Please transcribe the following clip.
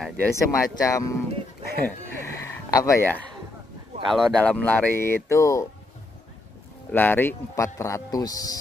Jadi semacam apa ya? Kalau dalam lari itu lari 400.